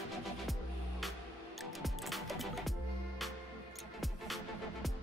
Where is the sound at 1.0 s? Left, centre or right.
Centre.